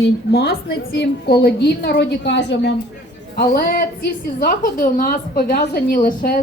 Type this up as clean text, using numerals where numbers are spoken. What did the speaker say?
Масниці, колодій в народі кажемо. Але ці всі заходи у нас пов'язані лише